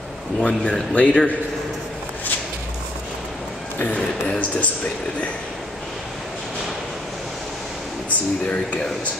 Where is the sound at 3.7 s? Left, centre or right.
Left.